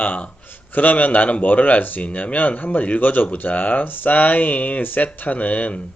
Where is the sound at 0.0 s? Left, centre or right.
Left.